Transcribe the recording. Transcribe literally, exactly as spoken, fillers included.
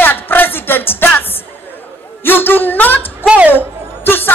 President does. You do not go to.